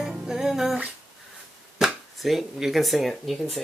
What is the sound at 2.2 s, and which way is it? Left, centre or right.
Speech, centre.